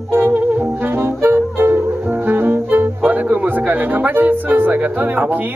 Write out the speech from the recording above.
Вот такую музыкальную композицию заготовил.